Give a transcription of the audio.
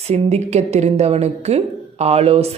சிந்திக்கத் தெரிந்தவனுக்கு ஆலோசனை.